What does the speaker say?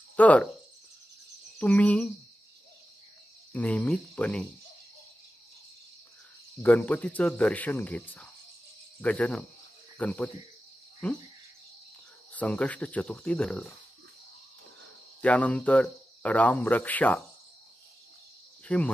तर तुम्ही नियमितपणे गणपतीचं दर्शन घेत जा. गजानन गणपती, संकष्ट चतुर्थी धरजा. त्यानंतर रामरक्षा हे.